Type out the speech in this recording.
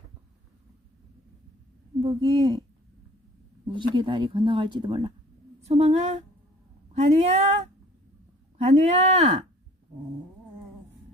행복이 무지개 다리 건너갈지도 몰라. 소망아, 관우야, 관우야.